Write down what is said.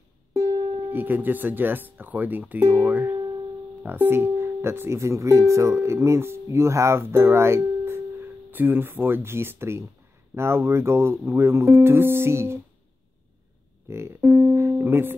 You can just adjust according to your see, that's even green, so it means you have the right tune for G string. Now we'll move to C. Okay, it means